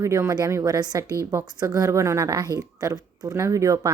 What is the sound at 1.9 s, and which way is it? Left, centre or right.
Speech, right.